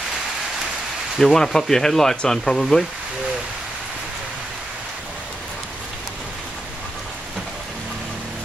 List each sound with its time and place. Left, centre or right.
1.1 s speech: centre